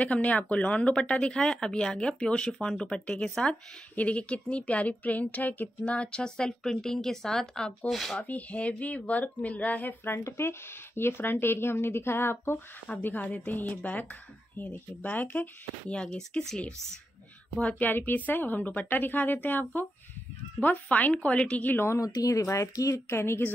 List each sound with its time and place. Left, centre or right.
0.0 s speech: centre
8.2 s speech: left
10.0 s speech: left
12.8 s speech: left
15.9 s speech: centre
17.7 s speech: left
21.7 s speech: left
22.0 s speech: left